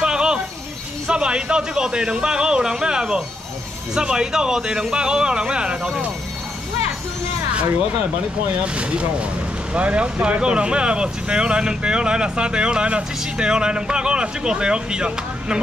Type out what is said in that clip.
块，三百一到这五块200块，有人欲来无？三百一到五块200块，有人欲来来头前。哎呦，我刚才帮你看影片，你看我。来200个有人欲来无？一块来，两块来啦，三块来啦，这四块来200块啦，这五块去啦。